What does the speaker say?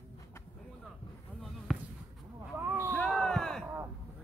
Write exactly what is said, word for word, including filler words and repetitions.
넘어간다. 안 안 안.